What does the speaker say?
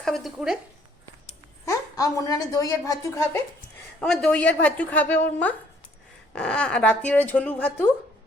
খাবে দুপুরে? হ্যাঁ, আমার মনে রানি দই আর ভাতু খাবে, আমার দই আর ভাতু খাবে ওর মা। আর রাত্রিরে ঝোলু ভাতু।